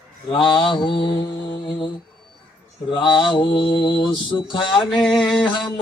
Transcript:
राहो राहो सुखाने हम.